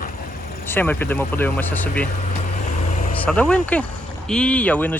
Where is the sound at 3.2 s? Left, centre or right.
Centre.